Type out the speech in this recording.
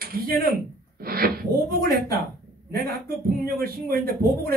이제는 보복을 했다. 내가 학교 폭력을 신고했는데 보복을